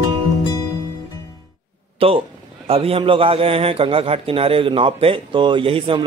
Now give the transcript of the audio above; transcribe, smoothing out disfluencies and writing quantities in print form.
तो अभी हम लोग आ गए हैं गंगा घाट किनारे नाव पे, तो यहीं से हम।